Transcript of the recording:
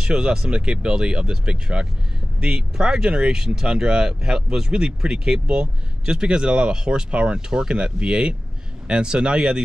Shows off some of the capability of this big truck. The prior generation Tundra was really pretty capable just because it had a lot of horsepower and torque in that V8. And so now you have these